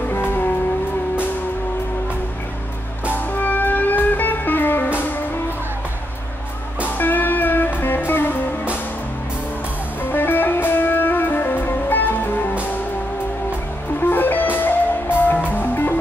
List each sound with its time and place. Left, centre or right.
0.1 s music: left
3.3 s music: left
7.0 s music: left
10.0 s music: left
14.0 s music: left